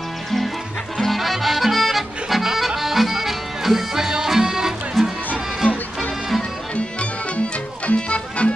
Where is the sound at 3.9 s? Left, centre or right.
Centre.